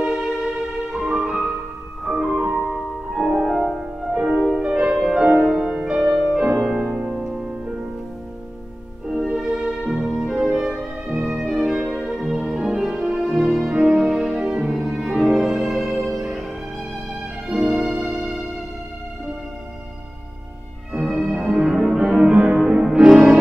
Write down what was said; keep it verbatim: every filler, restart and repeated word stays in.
(no speech)